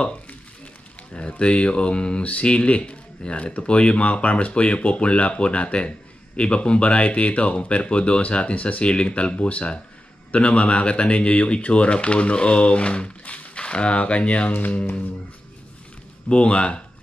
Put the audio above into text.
Ito yung sili. Ayan, ito po yung mga farmers po yung pupunla po natin. Iba pong variety ito compare po doon sa atin sa siling talbusan. Ito naman makikita ninyo yung itsura po noong kanyang bunga.